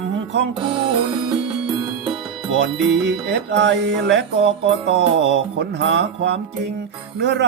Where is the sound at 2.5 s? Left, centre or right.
Right.